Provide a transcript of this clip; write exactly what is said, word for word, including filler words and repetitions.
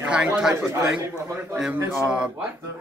Kind type of thing. And uh,